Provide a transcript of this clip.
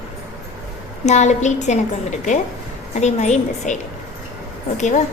4 pleats எனக்கு வந்துருக்கு. அதே மாதிரி இந்த சைடு. ஓகேவா?